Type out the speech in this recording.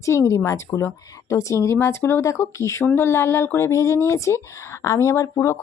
চিংড়ি মাছগুলো। তো চিংড়ি মাছগুলোও দেখো কী সুন্দর লাল লাল করে ভেজে নিয়েছি। আমি আবার পুরো।